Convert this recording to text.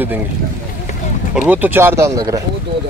देंगे। और वो तो चार दांत लग रहा है।